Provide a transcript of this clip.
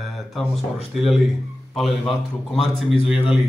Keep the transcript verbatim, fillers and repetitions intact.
Tamo smo roštiljali, palili vatru, komarci mi izujedali.